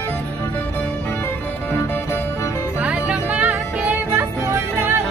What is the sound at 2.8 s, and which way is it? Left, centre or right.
Music, centre.